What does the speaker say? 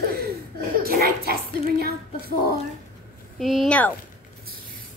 Can I test the ring out before? No.